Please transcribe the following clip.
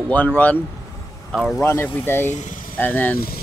One run, I'll run every day, and then